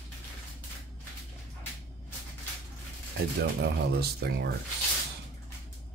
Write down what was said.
I don't know how this thing works.